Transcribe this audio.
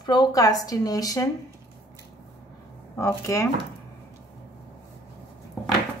Procrastination. Okay.